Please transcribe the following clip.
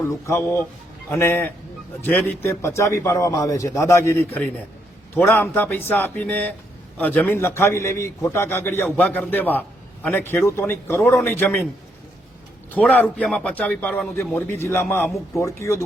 લુખાવો અને જે રીતે પચાવી પાડવામાં આવે છે દાદાગીરી કરીને, થોડા અમથા પૈસા આપીને જમીન લખાવી લેવી, ખોટા કાગળિયા ઊભા કરી દેવા અને ખેડૂતોની કરોડોની જમીન થોડા રૂપિયામાં પચાવી પાડવાનું જે મોરબી જિલ્લામાં અમુક ટોળકીઓ.